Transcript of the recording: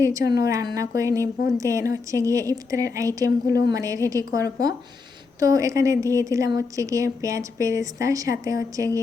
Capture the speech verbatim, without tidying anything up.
জন্য রান্না করে নেব। দেন হচ্ছে গিয়ে ইফতারের আইটেমগুলো মানে রেডি করব। তো এখানে দিয়ে দিলাম হচ্ছে গিয়ে পেঁয়াজ বেরেস্তা, সাথে হচ্ছে গিয়ে।